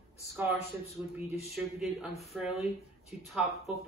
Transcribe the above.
Scholarships would be distributed unfairly to top football.